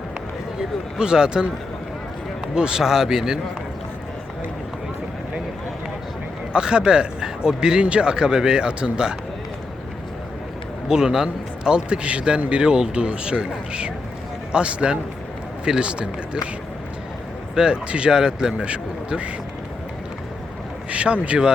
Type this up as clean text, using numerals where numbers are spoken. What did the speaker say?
Bu zatın, bu sahabinin Akabe, o birinci Akabe beyatında bulunan 6 kişiden biri olduğu söylenir. Aslen Filistinlidir ve ticaretle meşguldür. Şam civarı.